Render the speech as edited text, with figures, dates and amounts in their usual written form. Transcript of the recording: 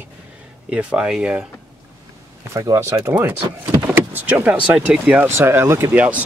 If I go outside the lines. Let's jump outside, take the outside, look at the outside.